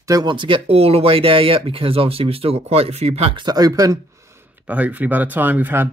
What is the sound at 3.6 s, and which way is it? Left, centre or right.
Speech, right.